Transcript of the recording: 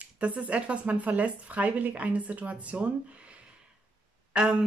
Das ist etwas, man verlässt freiwillig eine Situation.